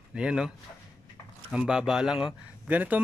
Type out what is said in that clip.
Ayan oh. Ang baba lang oh. Ganito.